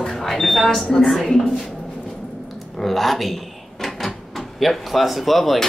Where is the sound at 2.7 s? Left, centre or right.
Centre.